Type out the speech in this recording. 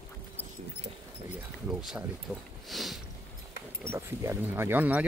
Szürke, ugye lószállító. Odafigyelünk nagyon-nagyon.